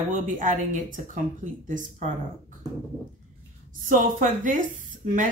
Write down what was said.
I will be adding it to complete this product. So for this